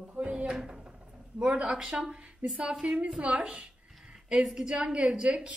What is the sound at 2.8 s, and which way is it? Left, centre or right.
Speech, right.